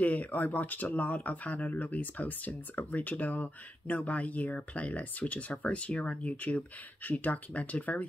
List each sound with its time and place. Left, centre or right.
0.0 s speech: left